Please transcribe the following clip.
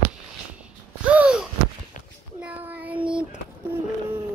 Now I need.